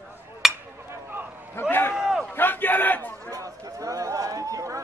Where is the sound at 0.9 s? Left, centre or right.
Right.